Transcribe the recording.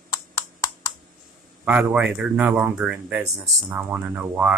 By the way, they're no longer in business, and I want to know why.